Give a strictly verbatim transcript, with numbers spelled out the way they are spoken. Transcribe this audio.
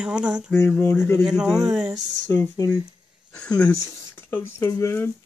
Hold on. Name wrong. You gotta get, get all that. Of this. So funny. This I'm so mad.